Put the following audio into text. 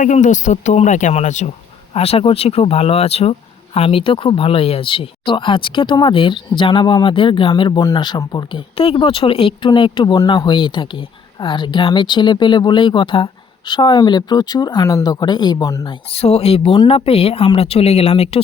আলাইকুম দোস্ত, তোমরা কেমন আছো? আশা করছি খুব ভালো আছো। আমি তো খুব ভালোই আছি। তো আজকে তোমাদের জানাবো আমাদের গ্রামের বন্যা সম্পর্কে। প্রত্যেক বছর একটু না একটু বন্যা হয়েই থাকে, আর গ্রামের ছেলে পেলে বলেই কথা, সবাই মিলে প্রচুর আনন্দ করে এই বন্যায়। সো এই বন্যা পেয়ে আমরা চলে গেলাম একটু।